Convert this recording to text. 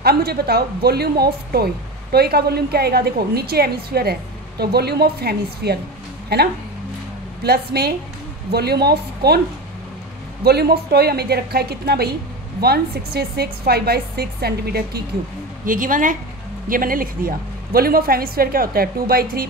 अब मुझे बताओ volume of toy, toy का वॉल्यूम क्या आएगा? देखो नीचे हेमिस्फीयर है तो volume of hemisphere है ना, प्लस में volume of cone, volume of toy हमें दे रखा है कितना भाई, 166 5/6 सेंटीमीटर की क्यूब, ये गिवन है, ये मैंने लिख दिया। Volume of hemisphere क्या होता है, 2/3।